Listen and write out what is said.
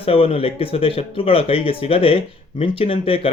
ಆಯಾಸವನ್ನು ಲೆಕ್ಕಿಸದೆ ಶತ್ರುಗಳ ಕೈಗೆ ಸಿಗದೆ ಮಿಂಚಿನಂತೆ.